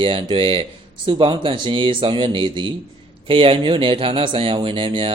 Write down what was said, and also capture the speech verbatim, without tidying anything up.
ရန်အတွက် စုပေါင်းသန့်ရှင်းရေးဆောင်ရွက်နေသည်။ ခရိုင်မြို့နယ်ဌာနဆိုင်ရာဝန်ထမ်းများ။